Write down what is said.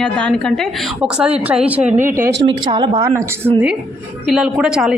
దానికంటే ఒకసారి ట్రై చేయండి, టేస్ట్ మీకు చాలా బాగా నచ్చుతుంది. పిల్లలు కూడా చాలా.